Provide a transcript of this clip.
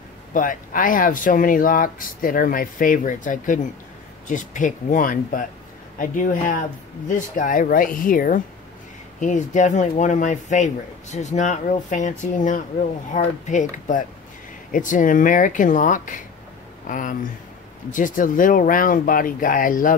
But I have so many locks that are my favorites. I couldn't just pick one, but I do have this guy right here. He is definitely one of my favorites. It's not real fancy, not real hard pick, but it's an American lock. Just a little round body guy. I love.